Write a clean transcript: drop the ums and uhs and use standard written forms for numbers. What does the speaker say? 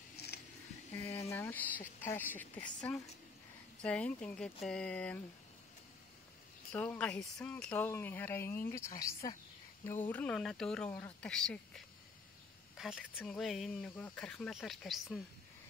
Намар шиг тайр шигтгсэн. За, энд ингээд луувангаа хийсэн. Лууван хараа ингэж гарсан. Нөгөө өрн унаад өөрөө ургадаг шиг таалагдсангүй. Энэ нөгөө крахмалаар тарьсан.